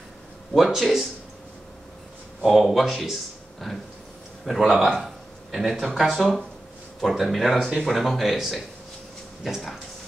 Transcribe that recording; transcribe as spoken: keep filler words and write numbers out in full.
Watches o washes. Verbo lavar. En estos casos, por terminar así, ponemos E S. Ya está.